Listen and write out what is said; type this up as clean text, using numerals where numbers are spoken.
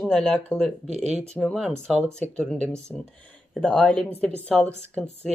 Alakalı bir eğitimin var mı? Sağlık sektöründe misin? Ya da ailemizde bir sağlık sıkıntısı.